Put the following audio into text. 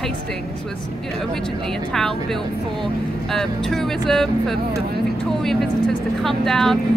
Hastings was originally a town built for tourism, for Victorian visitors to come down.